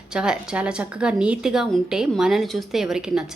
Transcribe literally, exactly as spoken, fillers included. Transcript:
చాలా చక్కగా నీట్గా ఉంటే మనల్ని చూస్తే ఎవరికి నచ్చ.